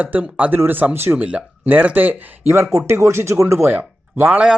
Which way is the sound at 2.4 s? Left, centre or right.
Right.